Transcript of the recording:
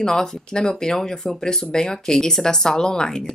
que na minha opinião já foi um preço bem ok. Esse é da Salon Line.